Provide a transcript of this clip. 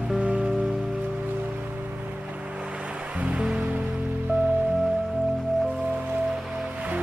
(no speech)